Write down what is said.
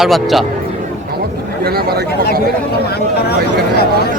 আর বাচ্চা।